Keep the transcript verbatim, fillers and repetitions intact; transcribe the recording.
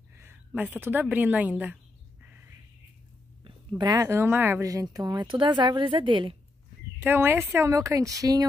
Mas tá tudo abrindo ainda. O Brian ama a árvore, gente. Então é tudo as árvores é dele. Então esse é o meu cantinho.